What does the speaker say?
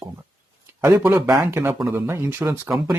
அதே போல பேங்க் என்ன பண்ணுதுன்னா இன்சூரன்ஸ் கம்பெனி.